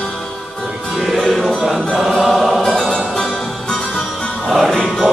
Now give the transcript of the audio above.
Hoy quiero cantar a.